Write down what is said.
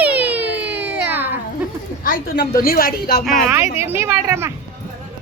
ಆಯ್ತು ನಮ್ದು, ನೀವು ಆಡಿ ಈಗ. ಆಯ್ತು, ನೀವು ಮಾಡ್ರಮ್ಮ.